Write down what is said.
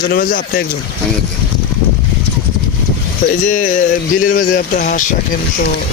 জনের মাঝে আপনি একজন? আমি একজন। তো এই যে বিলের মাঝে আপনার হাঁস রাখেন, তো।